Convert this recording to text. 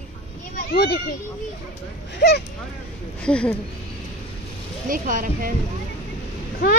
वो देखिए। नहीं खा रहा, फेंक। खा।